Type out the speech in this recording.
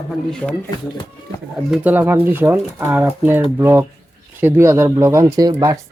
Foundation, দোতলা foundation আর আপনার block, সে 2000 block আনছে।